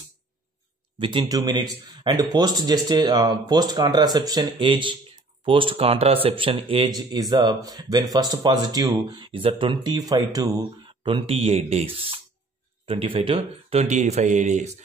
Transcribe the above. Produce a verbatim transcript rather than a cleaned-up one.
Within two minutes. And post just uh, post contraception age, post contraception age is the when first positive is the twenty-five to twenty-eight days, twenty-five to twenty-five days.